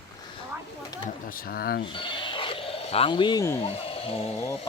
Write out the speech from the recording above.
เจ้าช้าง ช้างวิ่ง โอ้โห